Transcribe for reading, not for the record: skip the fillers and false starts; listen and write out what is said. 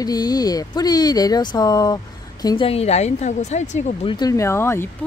뿌리 내려서 굉장히 라인 타고 살찌고 물들면 이쁜.